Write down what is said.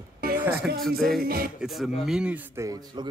And today it's a mini stage. Look.